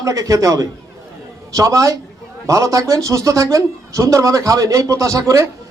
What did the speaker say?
আপনাকে খেতে হবে। সবাই ভালো থাকবেন, সুস্থ থাকবেন, সুন্দরভাবে খাবেন এই প্রত্যাশা করে।